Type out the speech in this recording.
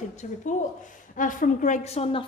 To report from Gregson.